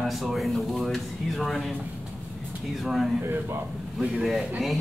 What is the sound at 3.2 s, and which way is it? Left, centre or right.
Speech, right.